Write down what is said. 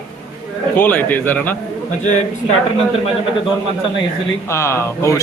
खोल आहे ते जरा ना. म्हणजे स्टार्टर नंतर माझ्या मते दोन माणसांना इझिली हा, होऊ.